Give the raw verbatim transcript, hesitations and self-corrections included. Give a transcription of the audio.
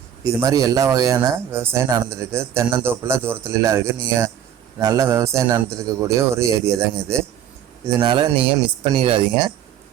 இது மாதிரி எல்லா வகையான விவசாயம் நடந்துருக்கு. தென்னந்தோப்புலாம் தூரத்துலலாம் இருக்குது. நீங்கள் நல்ல விவசாயம் நடந்துருக்கக்கூடிய ஒரு ஏரியா தாங்க இது. இதனால் நீங்கள் மிஸ் பண்ணிடாதீங்க.